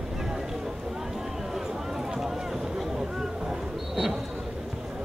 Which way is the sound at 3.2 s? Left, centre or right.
Centre.